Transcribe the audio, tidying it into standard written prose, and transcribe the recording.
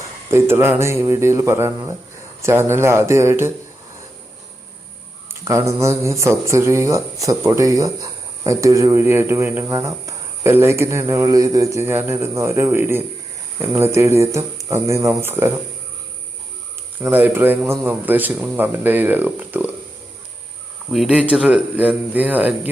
അപ്പോൾ ഇത്രയാണ് ഈ വീഡിയോയിൽ പറയാനുള്ളത്. ചാനൽ ആദ്യമായിട്ട് കാണുന്നതെങ്കിൽ സബ്സ്ക്രൈബ് ചെയ്യുക, സപ്പോർട്ട് ചെയ്യുക. മറ്റൊരു വീഡിയോ ആയിട്ട് വീണ്ടും കാണാം. Bell icon enable ചെയ്ത് വെച്ച് ഞാനിടുന്ന ഓരോ വീഡിയോയും നിങ്ങളെ തേടിയെത്തും. നന്ദി, നമസ്കാരം. നിങ്ങളുടെ അഭിപ്രായങ്ങളും നിർദ്ദേശങ്ങളും കമൻറ്റായി രേഖപ്പെടുത്തുക. വീഡിയോ ഇച്ചിരി ലെങ്തി ആയിരിക്കും.